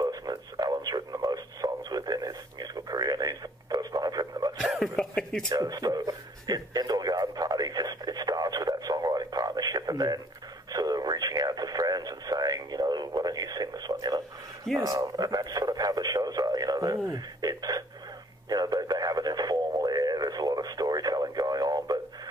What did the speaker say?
Person that Alan's written the most songs with in his musical career, and he's the person I've written the most songs with. Right. You know, so Indoor Garden Party, just it starts with that songwriting partnership, and then sort of reaching out to friends and saying, you know, why don't you sing this one, you know? Yes. And that's sort of how the shows are, you know. You know, they have an informal air. There's a lot of storytelling going on, but